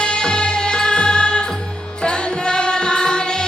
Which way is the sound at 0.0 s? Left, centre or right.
Left.